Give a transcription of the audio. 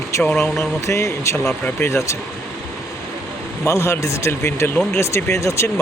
চওড়া ওনার মধ্যে ইনশাল্লাহ আপনারা পেয়ে যাচ্ছেন। মালহার ডিজিটাল প্রিন্টের লোন ড্রেসটি পেয়ে যাচ্ছেন।